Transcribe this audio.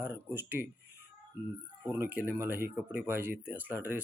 हर गोष्टी पूर्ण केले. मला हे कपडे पाहिजे, ते असला ड्रेस.